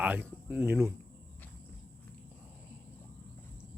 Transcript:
อยู่นู่น